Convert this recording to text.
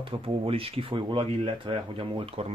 Apropóból is kifolyólag, illetve hogy a múltkor